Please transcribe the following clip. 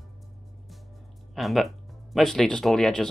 But mostly just all the edges